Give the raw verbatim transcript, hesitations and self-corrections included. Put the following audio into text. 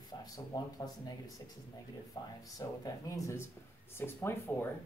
five. So one plus a negative six is negative five. So what that means is six point four.